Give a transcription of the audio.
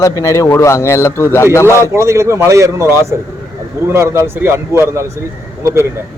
தான் பின்னாடியே ஓடுவாங்க எல்லாத்துக்கும். எல்லா குழந்தைகளுக்குமே மலை ஏறணும்னு ஒரு ஆசை இருக்கு. அது முருகனா இருந்தாலும் சரி, அன்புவா இருந்தாலும் சரி. உங்க பேர் என்ன?